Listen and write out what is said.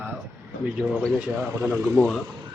Medyo okay na siya. Ako na lang gumawa.